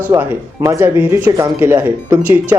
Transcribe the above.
आहे. माझ्या विहिरीचे काम केले आहे. तुमची इच्छा.